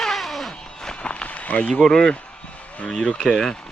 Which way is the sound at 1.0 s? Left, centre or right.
Left.